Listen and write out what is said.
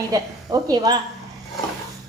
இதை. ஓகேவா?